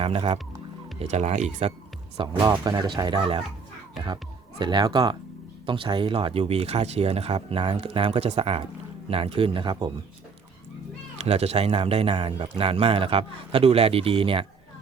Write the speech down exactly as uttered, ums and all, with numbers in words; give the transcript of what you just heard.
ำนะครับ เดี๋ยวจะล้างอีกสัก สอง รอบก็น่าจะใช้ได้แล้วนะครับ เสร็จแล้วก็ต้องใช้หลอด ยู วี ฆ่าเชื้อนะครับ น้ำน้ำก็จะสะอาดนานขึ้นนะครับผม เราจะใช้น้ำได้นานแบบนานมากนะครับ ถ้าดูแลดีๆเนี่ย